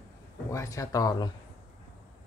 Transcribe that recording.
Quá cha to luôn.